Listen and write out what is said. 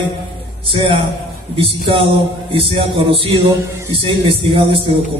Sea visitado y sea conocido y sea investigado este documento.